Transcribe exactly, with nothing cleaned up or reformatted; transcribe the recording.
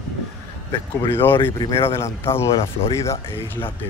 Descubridor y primer adelantado de la Florida e islas de